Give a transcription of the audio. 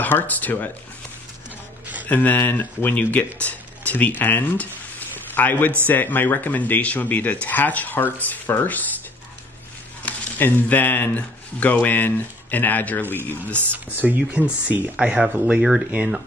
Hearts to it. And then when you get to the end, I would say my recommendation would be to attach hearts first and then go in and add your leaves. So you can see I have layered in